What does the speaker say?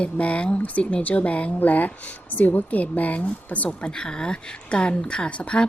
Bank Signature Bank และ Silvergate Bank ประสบปัญหาการขาดสภาพ